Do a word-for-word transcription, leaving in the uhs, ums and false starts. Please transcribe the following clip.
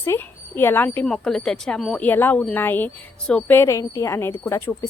ఎలాంటి మొక్కలు తెచ్చాము, ఎలా ఉన్నాయి, సో పేరేంటి అనేది కూడా చూపిస్తాను.